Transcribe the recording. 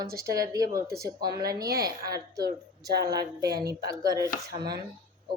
50 টাকা দিয়ে বলতেছে কমলা নিয়ে আর তোর যা লাগবে আনি, পাকঘরের সামান। ও।